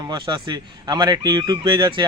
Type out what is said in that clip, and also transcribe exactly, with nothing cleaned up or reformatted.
বসাচ্ছি। আমার একটি ইউটিউব পেজ আছে।